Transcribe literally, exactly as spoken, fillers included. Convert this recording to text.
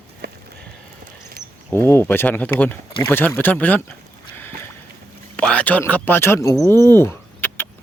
โอ้ปลาช่อนครับทุกคนโอ้ปลาช่อนปลาช่อนปลาช่อน ปลาช่อนครับปลาช่อนโอ้